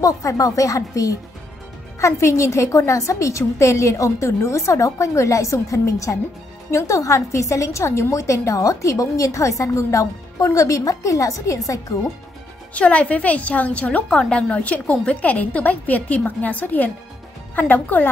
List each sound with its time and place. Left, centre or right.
0.0 s speech: left
2.0 s a woman's voice: left
12.7 s a woman's voice: left